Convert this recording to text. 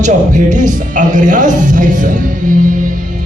भेटीस आग्र्यास जायचं.